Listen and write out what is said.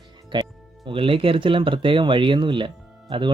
മുകളിലേക്ക് കയറി ചെല്ലാൻ പ്രത്യേകം വഴിയൊന്നുമില്ല. അതുകൊണ്ട്.